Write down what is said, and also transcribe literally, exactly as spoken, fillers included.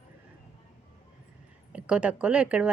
ఎక్కువ తక్కువలో ఎక్కడ.